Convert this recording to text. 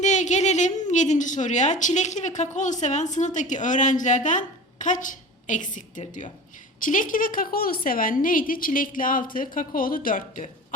Şimdi gelelim 7. soruya. Çilekli ve kakaolu seven sınıftaki öğrencilerden kaç eksiktir diyor. Çilekli ve kakaolu seven neydi? Çilekli 6, kakaolu 4'tü.